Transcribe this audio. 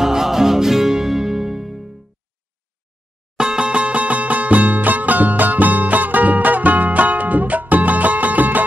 (no speech)